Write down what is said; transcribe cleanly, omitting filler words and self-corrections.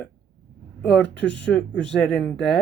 örtüsü üzerinde.